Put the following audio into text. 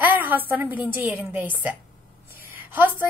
Eğer hastanın bilinci yerindeyse, hasta